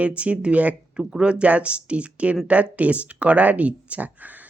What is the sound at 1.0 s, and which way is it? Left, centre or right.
Speech, centre.